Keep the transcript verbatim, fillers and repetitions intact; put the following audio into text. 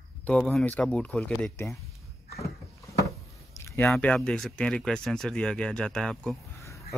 तो अब हम इसका बूट खोल के देखते हैं। यहाँ पे आप देख सकते हैं रिक्वेस्ट सेंसर दिया गया जाता है आपको।